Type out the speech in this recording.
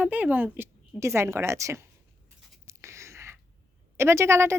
হবে এবং ডিজাইন করা আছে। এবার যে কালারটা